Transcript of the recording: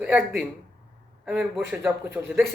তো একদিন আমি বসে জপ করে চলছে, দেখছি।